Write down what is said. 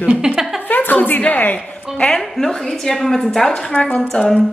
Vet goed idee. En nog iets, je hebt hem met een touwtje gemaakt, want dan...